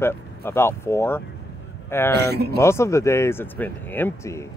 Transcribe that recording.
At about 4, and most of the days it's been empty.